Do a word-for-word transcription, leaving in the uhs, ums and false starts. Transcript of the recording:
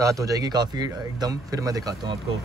रात हो जाएगी काफ़ी एकदम, फिर मैं दिखाता हूँ आपको।